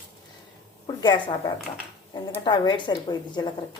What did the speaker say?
ఇప్పుడు గ్యాస్ ఆపేద్దాం, ఎందుకంటే ఆ వేడి సరిపోయింది జీలకర్రకి.